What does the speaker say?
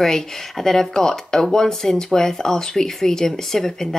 And then I've got 1 sin's worth of Sweet Freedom syrup in there.